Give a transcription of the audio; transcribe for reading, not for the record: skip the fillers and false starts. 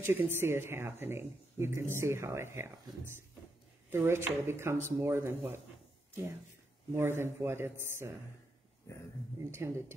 You can see it happening. You can see how it happens. The ritual becomes more than what it's intended to.